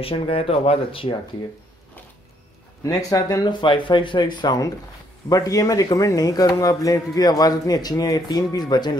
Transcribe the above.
का है तो आवाज़ अच्छी आती है। नेक्स्ट आते हैं हम लोग 555 साउंड, बट ये मैं रिकमेंड नहीं करूँगा अपने क्योंकि आवाज़ उतनी अच्छी नहीं है। ये 3 पीस बचे हैं।